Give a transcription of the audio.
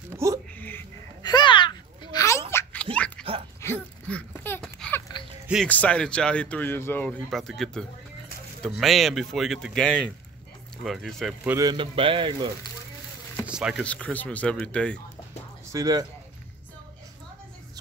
He excited, y'all. He 3 years old. He about to get the man before he get the game. Look, he said, put it in the bag. Look, it's like it's Christmas every day. See that?